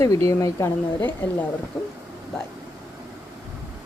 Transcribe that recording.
വീഡിയോയുമായി കാണുന്നവരെ എല്ലാവർക്കും ബൈ.